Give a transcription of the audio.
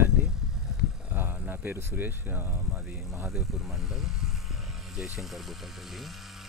అండి, నా పేరు సురేష్, మాది మహాదేవ్పూర్ మండల్, జయశంకర్ భూపాలపల్లి.